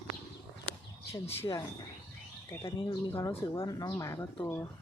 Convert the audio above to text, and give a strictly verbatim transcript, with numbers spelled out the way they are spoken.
เชื่องเชื่อง แต่ตอนนี้มีความรู้สึกว่าน้องหมาก็โต